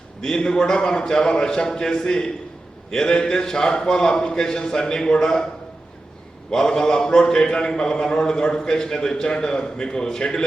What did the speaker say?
దీన్ని కూడా మనం చాలా రషప్ చేసి ఏదైతే short fall applications అన్నీ కూడా వాళ్ళు మళ్ళీ అప్లోడ్ చేయడానికి మళ్ళీ మన వాళ్ళు నోటిఫికేషన్ ఏదో ఇచ్చినట్టు మీకు షెడ్యూల్.